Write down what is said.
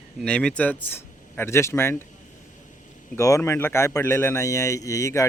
नेहमीचंच adjustment. गव्हर्मेंटला काय पडलेलं नाही आहे. ही गाडी.